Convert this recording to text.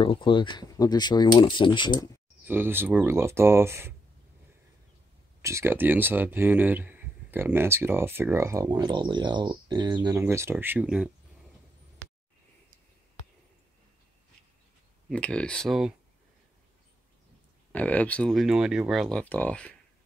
Real quick, I'll just show you when I finish it. So this is where we left off. Just got the inside painted. Got to mask it off, figure out how I want it all laid out, and then I'm going to start shooting it. Okay, so I have absolutely no idea where I left off.